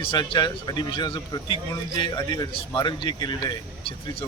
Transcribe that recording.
सालच्या अधिवेशनाचं प्रतीक म्हणून जे स्मारक जे केलेलं आहे छत्री चौक.